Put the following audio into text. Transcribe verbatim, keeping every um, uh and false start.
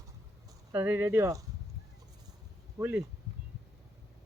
তাড়াতাড়ি রেডি হ, বুঝলি?